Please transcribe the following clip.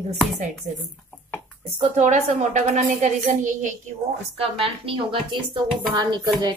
दूसरी साइड से भी। इसको थोड़ा सा मोटा बनाने का रीजन यही है कि वो इसका मेल्ट नहीं होगा चीज तो वो बाहर निकल जाएगा।